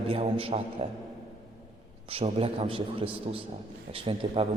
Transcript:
Białą szatę. Przyoblekam się w Chrystusa. Jak święty Paweł.